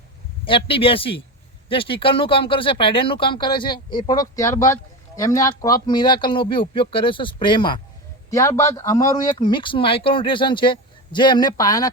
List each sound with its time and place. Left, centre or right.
0.4 s speech: centre